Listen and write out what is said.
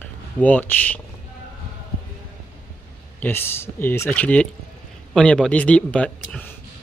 Watch. Yes, it is actually only about this deep, but